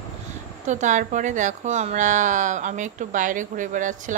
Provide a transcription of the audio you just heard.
তো তারপরে দেখো আমি একটু বাইরে ঘুরে বেড়াচ্ছিলাম।